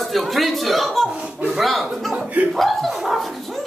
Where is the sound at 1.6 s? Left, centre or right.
Centre.